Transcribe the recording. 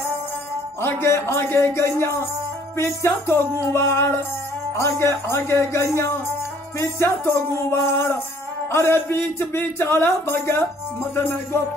आगे आगे गैया पीछे तो गुवाड़, आगे आगे गैया पीछे तो गुवाड़, अरे बीच बीच आड़ा भग मदन गोपाल।